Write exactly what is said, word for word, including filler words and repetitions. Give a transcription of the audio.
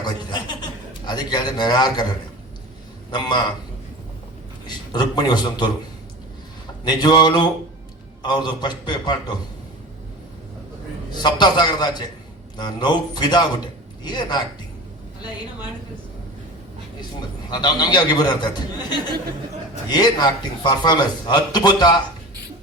ಗೊತ್ತಿಲ್ಲ. ಅದಕ್ಕೆ ಹೇಳಿದ್ರೆ ನಾನು ಯಾರು ಕರೆ. ನಮ್ಮ ರುಕ್ಮಿಣಿ ವಸಂತರು ನಿಜವಾಗಲೂ ಅವ್ರದ್ದು ಫಸ್ಟ್ ಪಾರ್ಟು ಸಪ್ತಸಾಗರದ ಆಚೆ ನಾನು ನೋವು ಫಿದಾ ಆಗ್ಬಿಟ್ಟೆ. ಏನು ಆಕ್ಟಿಂಗ್! ಅಲ್ಲ, ಏನೋ ಮಾಡಿದ್ರು. ಅದು ನಮಗೆ ಅವ್ರಿಗಿಬ್ಬರು ಅರ್ಥ ಆಯ್ತು. ಏನ್ ಆಕ್ಟಿಂಗ್, ಪರ್ಫಾರ್ಮೆನ್ಸ್ ಅದ್ಭುತ.